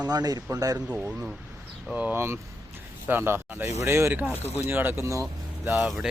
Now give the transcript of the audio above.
അങ്ങാണ്ട് ഇരിപ്പുണ്ടായിരുന്നു തോന്നുന്നു. ഇതാണ്ടോ, ഇവിടെ ഒരു കാക്ക കുഞ്ഞ് കിടക്കുന്നു. ഇതാ ഇവിടെ.